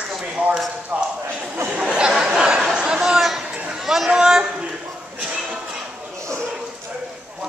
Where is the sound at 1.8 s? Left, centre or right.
Centre.